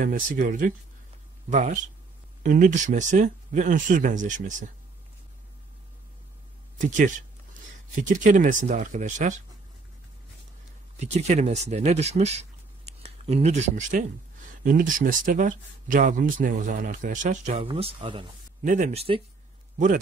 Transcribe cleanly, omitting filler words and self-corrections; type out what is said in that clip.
Gördük. Var. Ünlü düşmesi ve ünsüz benzeşmesi. Fikir. Fikir kelimesinde arkadaşlar, fikir kelimesinde ne düşmüş? Ünlü düşmüş değil mi? Ünlü düşmesi de var. Cevabımız ne o zaman arkadaşlar? Cevabımız Adana. Ne demiştik? Burada